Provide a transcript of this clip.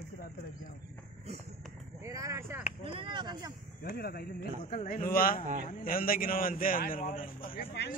నువ్వా ఏం తగ్గినావు అంతే అనుకుంటాను.